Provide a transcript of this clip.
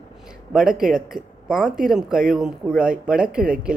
வடகிழக்கு. பாத்திரம் கழுவும் குழாய் வடகிழக்கில்.